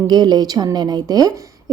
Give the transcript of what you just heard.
లేచాను నేనైతే.